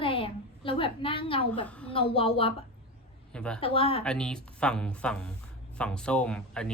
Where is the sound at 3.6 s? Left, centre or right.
Centre.